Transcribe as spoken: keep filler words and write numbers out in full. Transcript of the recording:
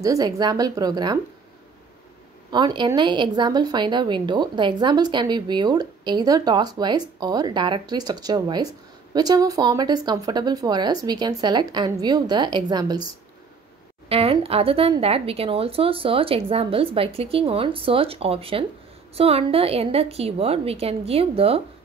This example program. On N I Example Finder window, the examples can be viewed either task wise or directory structure wise. Whichever format is comfortable for us, we can select and view the examples. And other than that, we can also search examples by clicking on search option. So under enter keyword, we can give the